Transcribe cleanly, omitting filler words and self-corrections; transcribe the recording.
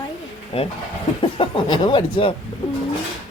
ഏ, പഠിച്ചോ?